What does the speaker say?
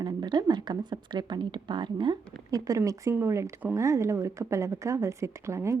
நண்பர்கள் மறக்காமல் சப்ஸ்கிரைப் பண்ணிட்டு பாருங்கள். இப்போ ஒரு மிக்சிங் பவுல் எடுத்துக்கோங்க. அதில் ஒரு கப் அளவுக்கு அவல் சேர்த்துக்கலாங்க.